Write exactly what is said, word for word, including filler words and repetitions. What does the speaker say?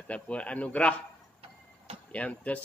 Ataupun anugerah yang.